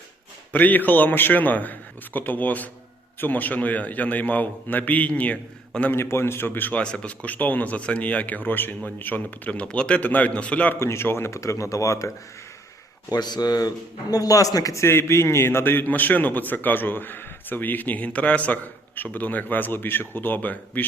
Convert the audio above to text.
Приїхала машина, скотовоз. Цю машину я наймав на бійні. Вона мені повністю обійшлася безкоштовно, за це ніякі гроші, ну, нічого не потрібно платити, навіть на солярку нічого не потрібно давати. Ось, ну, власники цієї бійні надають машину, бо це, кажу, це в їхніх інтересах, щоб до них везли більше худоби, більше.